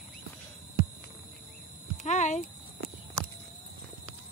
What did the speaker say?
Hi.